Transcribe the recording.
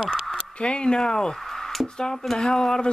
Kane now stomping the hell out of his.